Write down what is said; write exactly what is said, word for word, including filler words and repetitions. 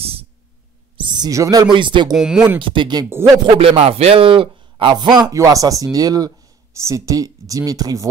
Si Jovenel Moïse te gon moun ki te gen gwo pwoblèm avè l avan yo asasine l, se te Dimitri.